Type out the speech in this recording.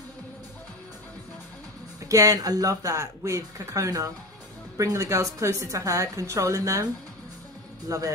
Again, I love that with Cocona. Bringing the girls closer to her, controlling them. Love it.